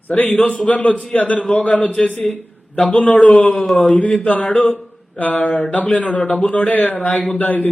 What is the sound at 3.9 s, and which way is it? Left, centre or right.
Speech, left.